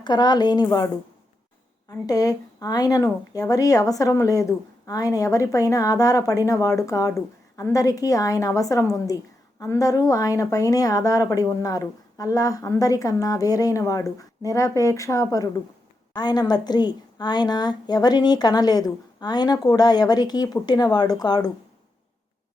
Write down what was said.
అక్కర లేనివాడు. అంటే ఆయనను ఎవరి అవసరం లేదు. ఆయన ఎవరిపైనా ఆధారపడిన వాడు కాడు. అందరికీ ఆయన అవసరం ఉంది. అందరూ ఆయన పైనే ఆధారపడి ఉన్నారు. అల్లాహ్ అందరికన్నా వేరైనవాడు, నిరపేక్షాపరుడు. ఆయన మైత్రి. ఆయన ఎవరినీ కనలేదు. ఆయన కూడా ఎవరికీ పుట్టినవాడు కాడు.